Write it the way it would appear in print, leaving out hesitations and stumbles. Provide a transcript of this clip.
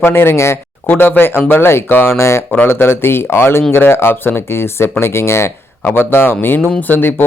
பண்ணிடுங்க. கூடவே அந்த பெல் ஐக்கான ஒரு அழுத்தழுத்தி ஆளுங்கிற ஆப்ஷனுக்கு செட் பண்ணிக்கோங்க. அப்போ தான் மீண்டும் சந்திப்போம்.